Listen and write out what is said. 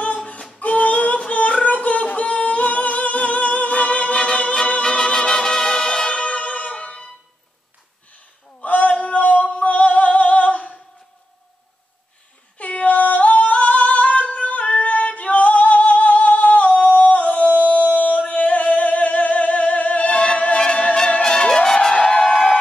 Cucurrucucú. Paloma, ya no le llores.